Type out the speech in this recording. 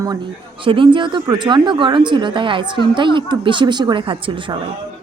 নেই। সেদিন যেহেতু প্রচণ্ড গরম ছিল, তাই আইসক্রিমটাই একটু বেশি বেশি করে খাচ্ছিল সবাই।